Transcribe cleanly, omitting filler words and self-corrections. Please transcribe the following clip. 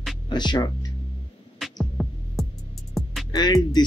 a shirt. And this.